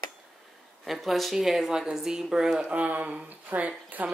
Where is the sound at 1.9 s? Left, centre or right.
Centre.